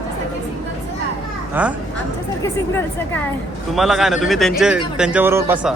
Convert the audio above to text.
हा. आमच्यासारखे सिंगलचं काय? तुम्हाला काय ना, तुम्ही त्यांच्याबरोबर बसा.